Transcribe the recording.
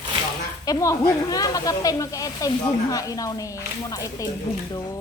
E mo hum ha, maka ten maka e ten hum ha i nau ne, mo na e ten hum do.